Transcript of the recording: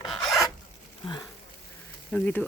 여기도.